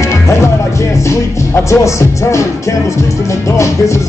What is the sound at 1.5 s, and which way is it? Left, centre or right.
Speech, left.